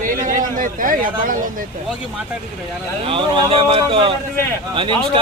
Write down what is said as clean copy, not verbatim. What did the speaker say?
ಒಂದೈತೆ, ಹೆಬ್ಬಾಳಲ್ಲಿ ಒಂದೈತೆ. ಹೋಗಿ ಮಾತಾಡಿದ್ರೆ ಯಾರು? ಒಂದೇ ಮಾತು.